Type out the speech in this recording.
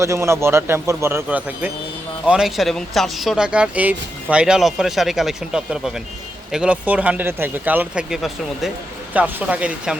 Jamuna border, টেম্পোর border করা থাকবে। অনেক শাড়ি এবং 400 টাকার এই ভাইরাল অফারের শাড়ি কালেকশনটা আপনারা পাবেন। এগুলো 400-এ থাকবে, কালার থাকবে এই পাঁচটার মধ্যে। 400 টাকায় দিচ্ছি আমরা।